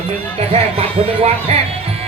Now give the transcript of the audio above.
หนึ่งกระแทกหมัดคนหนึ่งวางแข้ง